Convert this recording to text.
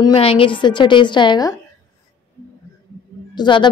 में आएंगे, जिससे अच्छा टेस्ट आएगा। तो ज़्यादा।